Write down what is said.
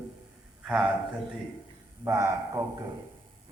ขาดสติบาปก็เกิด